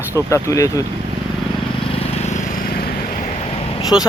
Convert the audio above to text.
বাস্তবটা তুলে ধরি। সোশ্যাল।